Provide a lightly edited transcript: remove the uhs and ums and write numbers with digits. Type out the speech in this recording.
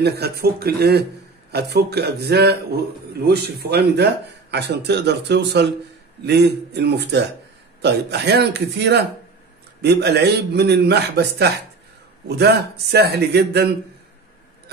انك هتفك الايه؟ هتفك أجزاء الوش الفوقاني ده عشان تقدر توصل للمفتاح. طيب أحيانا كتيرة بيبقى العيب من المحبس تحت، وده سهل جدا.